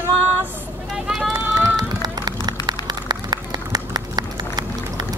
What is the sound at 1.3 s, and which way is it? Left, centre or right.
Run, right.